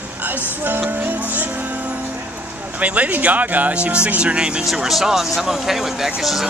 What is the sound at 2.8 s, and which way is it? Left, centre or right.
Speech, right.